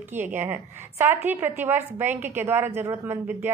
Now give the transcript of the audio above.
किए गए हैं। साथ ही प्रतिवर्ष बैंक के द्वारा जरूरतमंद विद्यार्थियों।